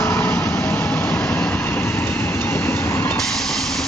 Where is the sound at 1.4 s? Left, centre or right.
Left.